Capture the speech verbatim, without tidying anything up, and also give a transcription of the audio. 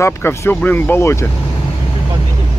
Шапка, все, блин, в болоте.